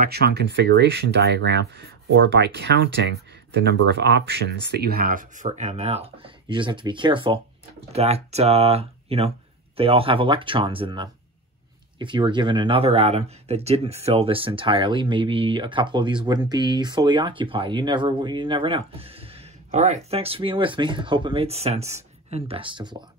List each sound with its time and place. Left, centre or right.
0.0 s speech: right; by 23.0 s centre